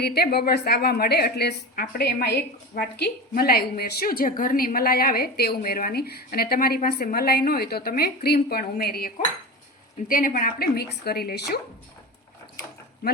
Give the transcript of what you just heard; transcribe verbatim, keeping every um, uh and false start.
રીતે બબલ્સ આવવા મળે એટલે આપણે એમાં એક વાટકી મલાઈ ઉમેરશું. જે ઘરની મલાઈ આવે તે ઉમેરવાની, અને તમારી પાસે મલાઈ ન હોય તો તમે ક્રીમ પણ ઉમેરી શકો. તેને પણ આપણે મિક્સ કરી લઈશું.